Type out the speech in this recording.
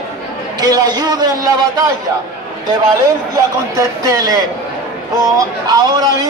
Que le ayude en la batalla de Valencia con Tetele. Pues ahora mismo.